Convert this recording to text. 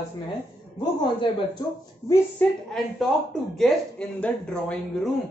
में है, वो कौन सा है बच्चों? We sit and talk to guest in the drawing room.